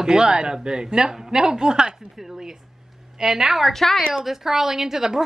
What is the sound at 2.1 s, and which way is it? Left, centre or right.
Speech, centre.